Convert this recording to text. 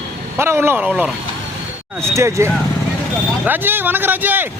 வரேன், உள்ள வரேன், உள்ள வரேன். ஸ்டேஜ். ராஜி வணக்கம் ராஜி.